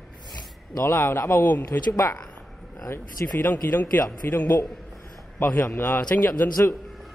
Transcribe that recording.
Đó là đã bao gồm thuế trước bạ, đấy, chi phí đăng ký đăng kiểm, phí đường bộ, bảo hiểm trách nhiệm dân sự.